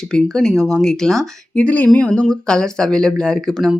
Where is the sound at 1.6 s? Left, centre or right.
Left.